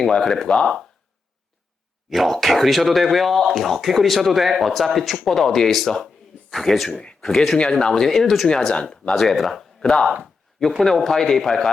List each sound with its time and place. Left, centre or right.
0.0 s speech: centre
2.0 s speech: centre
6.9 s speech: left
7.2 s speech: centre
8.4 s speech: centre
9.1 s speech: centre
9.8 s speech: centre
10.6 s speech: centre